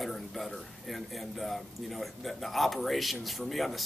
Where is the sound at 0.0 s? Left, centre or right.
Centre.